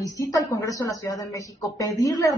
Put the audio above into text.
Solicito al Congreso de la Ciudad de México pedirle.